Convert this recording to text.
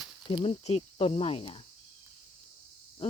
ที่มันจิกต้นไม้น่ะ